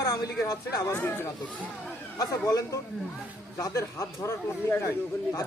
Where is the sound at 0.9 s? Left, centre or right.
Left.